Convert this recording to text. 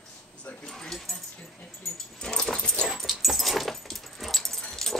Is that good for you? That's good, thank you.